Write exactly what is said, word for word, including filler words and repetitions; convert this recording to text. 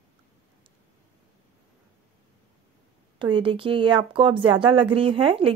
तो ये देखिए, ये आपको अब ज़्यादा लग रही है, लेकिन।